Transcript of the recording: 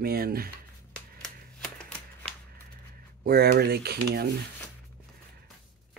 In wherever they can.